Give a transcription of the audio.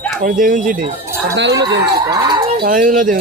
ఒకటి దేవుని సిటీ. 14లో దేవుని సిటీ. 15లో దేవుని.